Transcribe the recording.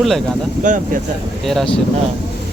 कुठला आहे कांदा? कळमट्याचा. 1300 रुपये.